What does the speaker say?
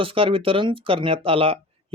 पुरस्कार वितरण करण्यात आला.